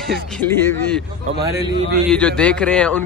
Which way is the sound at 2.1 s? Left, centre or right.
Centre.